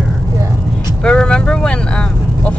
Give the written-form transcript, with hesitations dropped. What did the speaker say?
Yeah. But remember when, well,